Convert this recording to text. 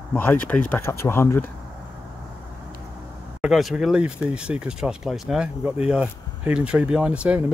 My HP's back up to 100. Right guys, so we're going to leave the Seekers Trust place now. We've got the healing tree behind us there in the